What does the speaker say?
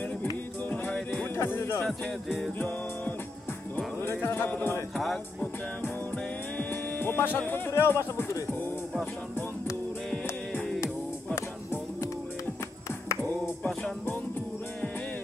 ভিতর হায়রে উঠাছে যে জ্বর, তোরে ছাড়া থাকবো কেমনে? ও পাষাণ বন্ধুরে, ও পাষাণ বন্ধুরে, ও পাষাণ বন্ধুরে, ও পাষাণ বন্ধুরে, ও পাষাণ বন্ধুরে।